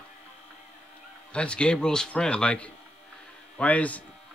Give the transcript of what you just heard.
That's Gabriel's friend. Like, why is...